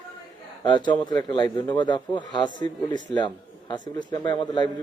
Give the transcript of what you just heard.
চমৎকার একটা লাইভ, ধন্যবাদ আপু। হাসিবুল ইসলাম ভাই আমাদের লাইভ।